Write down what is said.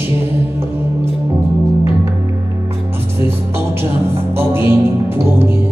A w twych oczach ogień płonie.